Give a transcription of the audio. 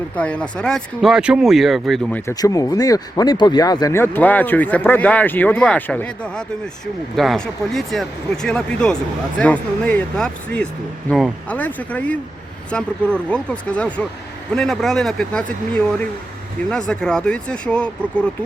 Вертає на Сарацьку. Ну а чому, як ви думаєте, чому? Вони пов'язані, оплачуються, продажні, от ваша. Ми догадуємось, чому. Да. Тому що поліція вручила підозру, а це основний етап слідства. Ну, Але в шахраїв сам прокурор Волков сказав, що вони набрали на 15 мільйонів, і в нас закрадується, що прокуратура.